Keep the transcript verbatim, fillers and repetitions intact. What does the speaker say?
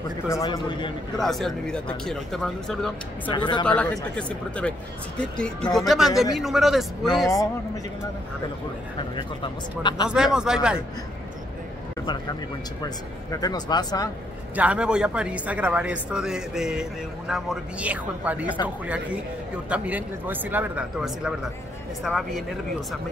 Pues que te vaya muy bien. Gracias, mi vida, te quiero. Te mando un saludo. Y saludos a toda la gente que siempre te ve. Sí, te, te, no, yo te mandé mi número después. No, no me llegó nada. Te lo juro. Bueno, ya cortamos. Bueno, nos vemos. Bye, bye. Para acá, mi buen pues ya te nos vas a... Ya me voy a París a grabar esto de, de, de un amor viejo en París con Julián Gil. Y ahorita, miren, les voy a decir la verdad, te voy a decir la verdad. Estaba bien nerviosa. Me